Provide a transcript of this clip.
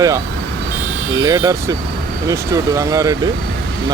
Leadership institute Rangareddy.